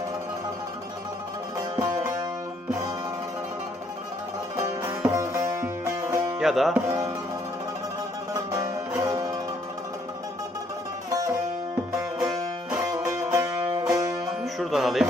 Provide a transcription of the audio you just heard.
Ya da şuradan alayım.